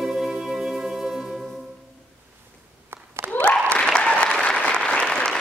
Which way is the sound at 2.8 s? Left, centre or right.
Right.